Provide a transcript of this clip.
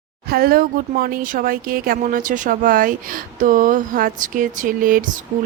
Hello, good morning সবাইকে, কেমন আছো সবাই? তো আজকে ছেলের স্কুল।